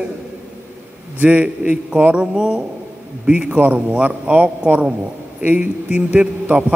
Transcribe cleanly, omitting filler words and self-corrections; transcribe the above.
যে এই কর্ম, বিকর্ম আর অকর্ম, এই তিনটের তফাৎ।